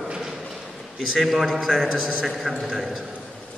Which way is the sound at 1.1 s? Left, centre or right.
Centre.